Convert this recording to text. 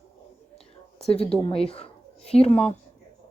Це відома їх фірма.